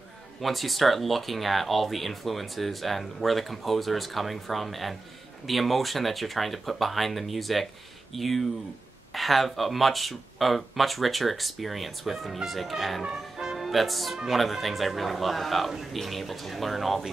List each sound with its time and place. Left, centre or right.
0.4 s speech: centre
13.0 s music: centre
13.7 s speech: centre